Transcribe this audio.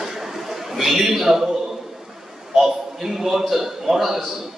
We live in a world of inverted moralism.